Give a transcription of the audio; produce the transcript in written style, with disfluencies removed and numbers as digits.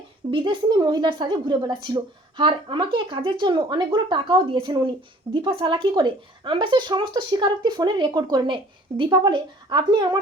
বিদেশিনী মহিলার সাজে ঘুরে বেড়াচ্ছিল, আর আমাকে এ কাজের জন্য অনেকগুলো টাকাও দিয়েছেন উনি। দীপা চালাকি করে আম্বাসের সমস্ত স্বীকারোক্তি ফোনে রেকর্ড করে নেয়। দীপা বলে, আপনি আমার